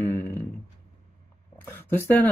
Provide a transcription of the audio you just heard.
そしたら、